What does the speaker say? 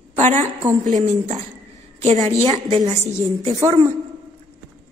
Para complementar, quedaría de la siguiente forma.